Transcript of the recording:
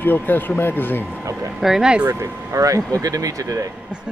Geocacher Magazine. Okay. Very nice. Terrific. All right. Well, good to meet you today.